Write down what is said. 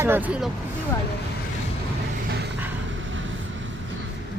Lo.